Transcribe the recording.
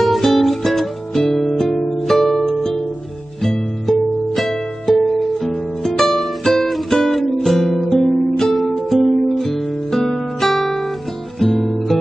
(no speech)